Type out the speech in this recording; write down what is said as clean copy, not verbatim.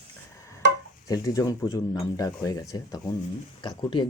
ছেলেটি যখন প্রচুর নামডাক হয়ে গেছে, তখন কাকুটি।